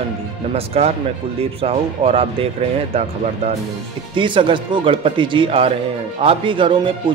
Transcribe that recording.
भी। नमस्कार, मैं कुलदीप साहू और आप देख रहे हैं द खबरदार न्यूज। 31 अगस्त को गणपति जी आ रहे हैं। आप भी घरों में पूजा।